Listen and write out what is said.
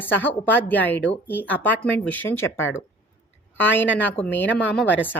సహ ఉపాధ్యాయుడు ఈ అపార్ట్మెంట్ విషయం చెప్పాడు. ఆయన నాకు మేనమామ వరస.